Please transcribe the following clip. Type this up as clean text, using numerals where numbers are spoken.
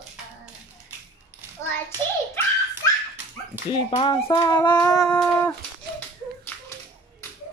我去巴刹。去巴刹啦！